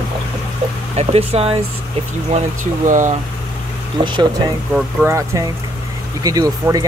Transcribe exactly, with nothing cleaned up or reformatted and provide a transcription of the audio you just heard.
At this size, if you wanted to uh, do a show tank or a grow out tank, you can do a forty